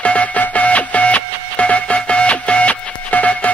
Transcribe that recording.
(no speech)